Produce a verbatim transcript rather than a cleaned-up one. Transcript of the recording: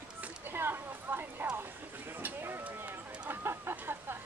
Sit down, we'll find out. She's scared now.